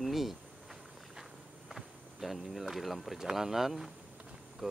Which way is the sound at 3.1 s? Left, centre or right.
Centre.